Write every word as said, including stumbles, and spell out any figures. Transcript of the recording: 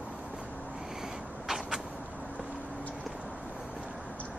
(no speech)